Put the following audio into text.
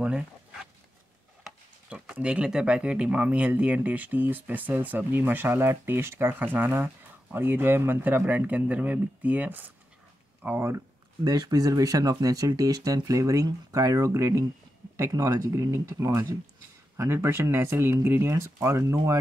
ने। तो देख लेते हैं packet. Emami healthy and tasty special सब्जी मसाला, टेस्ट का ख़जाना। और ये जो है मंत्रा ब्रांड के अंदर में बिकती है। और best preservation of natural taste and flavouring, cryo grinding technology, 100% natural ingredients और नो।